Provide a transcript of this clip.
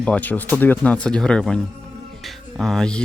Бачив, 119 гривень.